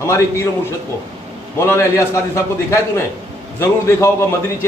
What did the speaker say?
हमारे पीर मुर्शिद को, मौलाना इलियास कादरी साहब को देखा है तूने? ज़रूर देखा होगा मदनी।